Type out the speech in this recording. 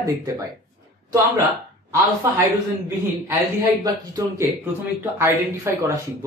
দেখতে পাই। তো আমরা আলফা হাইড্রোজেন বিহীন অ্যালডিহাইড বা কিটোনকে প্রথমে একটু আইডেন্টিফাই করা শিখব।